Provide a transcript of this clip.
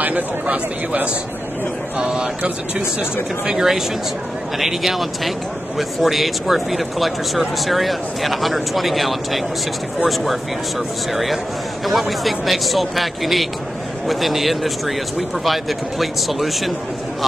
Climate across the U.S. It comes in two system configurations, an 80-gallon tank with 48 square feet of collector surface area and a 120-gallon tank with 64 square feet of surface area. And what we think makes Solpac unique within the industry is we provide the complete solution.